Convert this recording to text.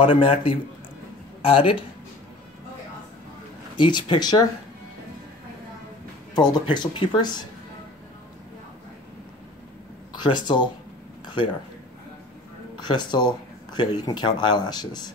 Automatically added each picture for all the pixel peepers. Crystal clear. Crystal clear. You can count eyelashes.